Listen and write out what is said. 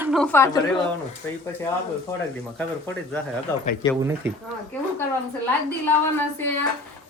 પાથરવું. તમારે રહેવાનું તો એ પછી આગળ થોડાક દીમાં ખબર પડી જ જશે, અગાઉ કઈ કેવું નથી. હા, કેવું કરવાનું છે? લાદી લાવવાના છે.